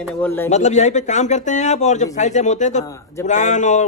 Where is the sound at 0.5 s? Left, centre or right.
Left.